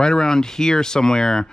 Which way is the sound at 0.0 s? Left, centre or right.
Centre.